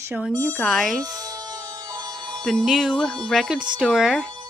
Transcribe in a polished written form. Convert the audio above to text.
Showing you guys the new record store.